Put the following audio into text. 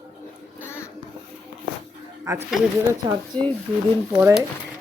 আজকে ভিডিওটা ছাড়ছি দুদিন পরে।